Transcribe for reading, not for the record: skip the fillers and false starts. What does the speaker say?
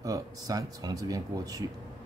二、三，从这边过去。